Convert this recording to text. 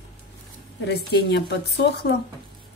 Растение подсохло.